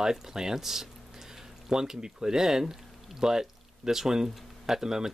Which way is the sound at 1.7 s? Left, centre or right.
Right.